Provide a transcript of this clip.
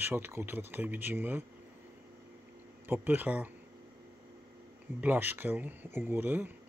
Środku, które tutaj widzimy, popycha blaszkę u góry.